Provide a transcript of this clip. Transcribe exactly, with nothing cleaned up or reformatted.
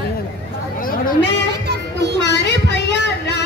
मैं तुम्हारे भैया।